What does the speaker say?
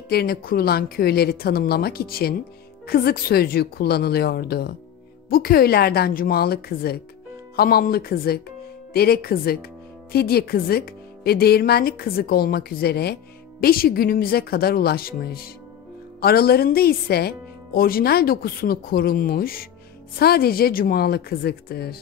Kurulan köyleri tanımlamak için Kızık sözcüğü kullanılıyordu. Bu köylerden Cumalı Kızık, Hamamlı Kızık, Dere Kızık, Fidye Kızık ve Değirmenli Kızık olmak üzere beşi günümüze kadar ulaşmış. Aralarında ise orijinal dokusunu korunmuş sadece Cumalı Kızık'tır.